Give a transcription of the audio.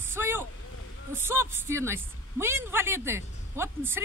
Свою собственность. Мы инвалиды. Вот.